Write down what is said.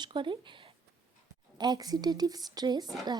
করে, oxidative stress.